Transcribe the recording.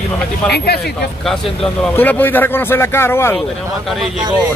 Y me metí para la ¿En qué sitio? Casi entrando a la ¿Tú le pudiste reconocer la cara o algo? No, tenía mascarilla y gorra.